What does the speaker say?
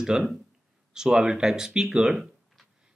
Done. So I will type speaker.